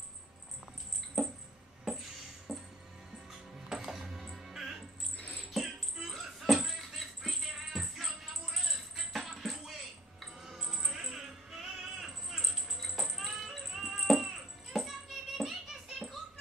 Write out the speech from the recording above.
Qui êtes-vous? Nous sommes les esprits des relations amoureuses que tu as tuées. Nous sommes les bébés de ces couples.